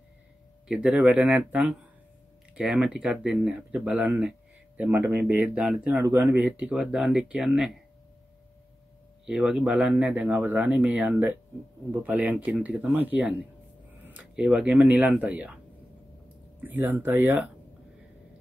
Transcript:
ගෙදර වැඩ නැත්තම් කෑම ටිකක් දෙන්නේ අපිට බලන්නේ. දැන් මට මේ බෙහෙත් දාන්න තියෙන අඩු ගානේ බෙහෙත් ටිකවත් දාන්න එක් කියන්නේ නැහැ. ඒ වගේ බලන්නේ නැහැ. දැන් අවසානයේ මේ යන්න උඹ ඵලයන් කියන ටික තමයි කියන්නේ. ඒ වගේම නිලන්ත අයියා. නිලන්ත අයියා.